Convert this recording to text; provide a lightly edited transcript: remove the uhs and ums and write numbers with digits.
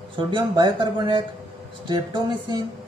sodium bicarbonate, streptomycin.